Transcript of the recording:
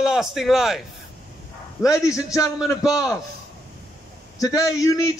Everlasting life. Ladies and gentlemen of Bath, today you need